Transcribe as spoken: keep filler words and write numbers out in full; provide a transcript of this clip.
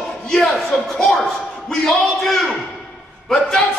Yes, of course, we all do. But that's